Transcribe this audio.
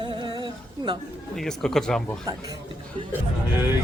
No. I jest Coco Jumbo. Tak.